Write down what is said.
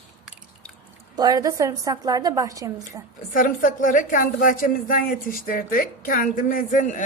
Bu arada sarımsaklar da bahçemizde. Sarımsakları kendi bahçemizden yetiştirdik. Kendimizin.